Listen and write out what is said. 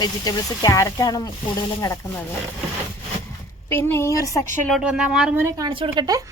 Vegetables ക്യാരറ്റാണ് കൂടുതലും കിടക്കുന്നത്. പിന്നെ ഈ ഒരു സെക്ഷനിലോട്ട് വന്നാൽ മാറുമോനെ കാണിച്ചു കൊടുക്കട്ടെ.